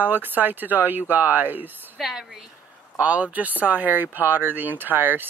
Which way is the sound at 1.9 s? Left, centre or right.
Centre.